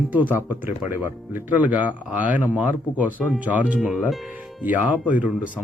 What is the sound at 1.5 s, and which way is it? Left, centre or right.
Speech, right.